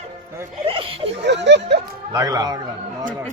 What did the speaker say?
लागला. लागला.